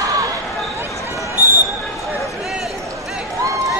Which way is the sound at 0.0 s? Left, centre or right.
Right.